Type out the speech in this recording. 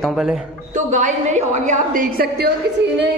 हूँ पहले। तो गाइस मेरी आगे आप देख सकते हो किसी ने।